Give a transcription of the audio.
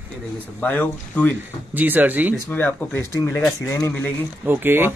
ये देखिए sir, bio twill. जी sir जी। इसमें भी आपको पेस्टिंग मिलेगा, सिलाई नहीं मिलेगी। ओके।